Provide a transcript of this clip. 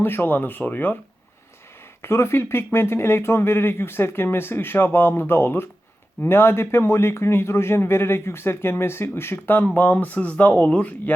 Yanlış olanı soruyor. Klorofil pigmentin elektron vererek yükseltgenmesi ışığa bağımlı da olur. NADP molekülünün hidrojen vererek yükseltgenmesi ışıktan bağımsız da olur.